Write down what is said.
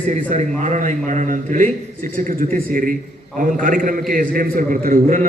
ಸೇರಿ, ಸರ್ ಹಿಂಗ್ ಮಾಡೋಣ, ಹಿಂಗ್ ಮಾಡೋಣ ಅಂತೇಳಿ ಶಿಕ್ಷಕರ ಜೊತೆ ಸೇರಿ ಆ ಒಂದು ಕಾರ್ಯಕ್ರಮಕ್ಕೆ SDM sir ಬರ್ತಾರೆ. ಊರನ್ನ.